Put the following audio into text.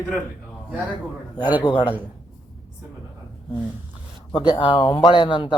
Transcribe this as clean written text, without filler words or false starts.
ಇದರಲ್ಲಿ. ಯಾರೇ ಕೂಗಾಡಲ್ಲ. ಹ್ಞೂ, ಓಕೆ. ಹೊಂಬಾಳೆ ಅಂತ.